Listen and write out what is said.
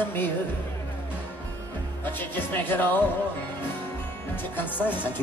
Mirror, but she just makes it all too concise and too.